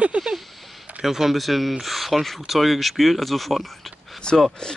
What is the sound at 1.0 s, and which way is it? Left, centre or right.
Speech, centre.